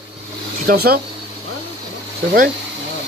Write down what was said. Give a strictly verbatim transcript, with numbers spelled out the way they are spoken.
Tu t'en sors? C'est vrai?